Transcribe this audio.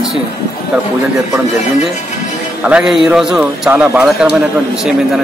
ఇక్కడ పూజలు జరపడం జరిగింది. అలాగే ఈరోజు చాలా బాధాకరమైనటువంటి విషయం ఏంటంటే.